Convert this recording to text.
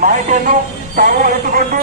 ಮಾಹಿತಿಯನ್ನು ತಾವು ಅರಿತುಕೊಂಡು.